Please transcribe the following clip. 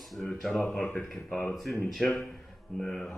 Ճանապարհ պետք է տարածվի մինչև։